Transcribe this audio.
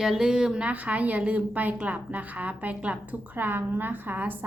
อย่าลืมนะคะ อย่าลืมไปกลับนะคะ ไปกลับทุกครั้งนะคะ